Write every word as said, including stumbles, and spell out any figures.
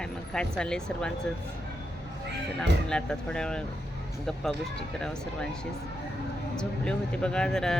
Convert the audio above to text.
मग काय चाललंय सर्वांचंच? चला म्हणलं आता थोड्या वेळ गप्पा गोष्टी करावं सर्वांशीच. झोपले होते बघा जरा.